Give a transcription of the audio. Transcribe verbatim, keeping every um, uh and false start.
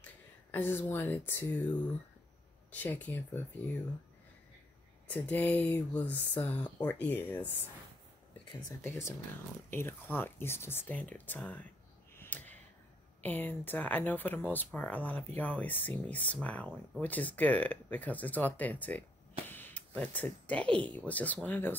I just wanted to check in with you. Today was, uh, or is, because I think it's around eight o'clock Eastern Standard Time. And uh, I know for the most part, a lot of you always see me smiling, which is good because it's authentic. But today was just one of those